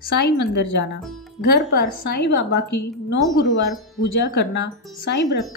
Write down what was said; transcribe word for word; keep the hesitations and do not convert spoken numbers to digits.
साईं मंदिर जाना, घर पर साईं बाबा की नौ गुरुवार पूजा करना, साईं व्रत।